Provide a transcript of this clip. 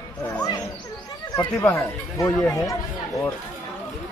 प्रतिभा है वो ये है। और।